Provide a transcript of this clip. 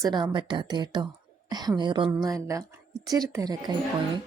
ഇടാൻ പറ്റാത്ത കേട്ടോ, വേറൊന്നുമല്ല, ഇച്ചിരി തിരക്കായി പോയി.